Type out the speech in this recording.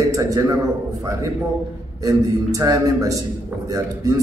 Director General of ARIPO and the entire membership of the